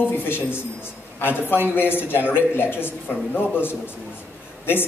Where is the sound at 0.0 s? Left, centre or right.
Left.